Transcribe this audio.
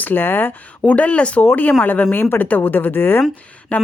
உடலில் சோடியம் அளவை மேம்படுத்த உதவுது. நம்ம.